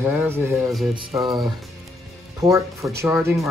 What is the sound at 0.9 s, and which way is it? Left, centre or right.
Speech, centre.